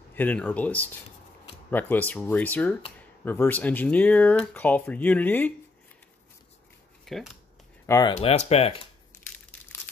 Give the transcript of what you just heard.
Hidden Herbalist, Reckless Racer, Reverse Engineer, Call for Unity. Okay. All right, last pack.